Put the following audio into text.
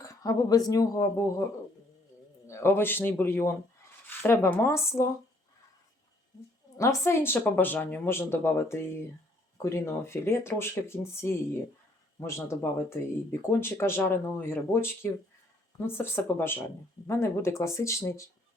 Або без нього, або овочний бульйон. Треба масло. А все інше по бажанню. Можна додати і куріного філе трошки в кінці, і можна додати і бікончика жареного, і грибочків. Ну, це все по бажанню. У мене буде класичний.